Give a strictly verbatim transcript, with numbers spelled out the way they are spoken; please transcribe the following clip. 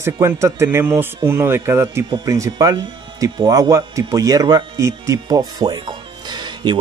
Se cuenta, tenemos uno de cada tipo principal, tipo agua, tipo hierba y tipo fuego. Y bueno,